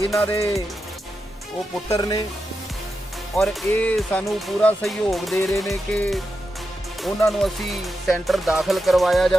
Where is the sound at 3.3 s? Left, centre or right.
Centre.